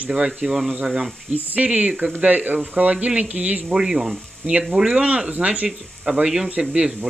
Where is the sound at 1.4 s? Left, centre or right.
Right.